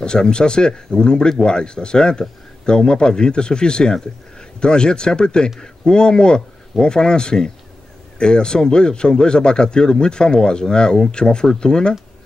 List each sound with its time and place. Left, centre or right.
0.0 s a man's voice: left